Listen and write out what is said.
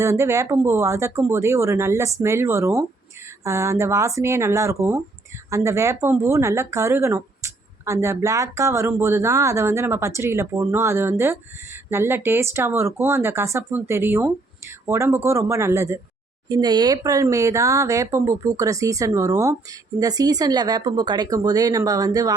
வந்து வேப்பம்பூ வதக்கும் போதே ஒரு நல்ல ஸ்மெல் வரும். அந்த வாசனையே நல்லாயிருக்கும். அந்த வேப்பம்பூ நல்லா கருகணும். அந்த பிளாக்காக வரும்போது தான் அதை வந்து நம்ம பச்சடியில் போடணும். அது வந்து நல்ல டேஸ்ட்டாகவும் இருக்கும், அந்த கசப்பும் தெரியும், உடம்புக்கும் ரொம்ப நல்லது. இந்த ஏப்ரல் மே தான் வேப்பம்பூ பூக்கிற சீசன் வரும். இந்த சீசனில் வேப்பம்பூ கிடைக்கும் போதே நம்ம வந்து.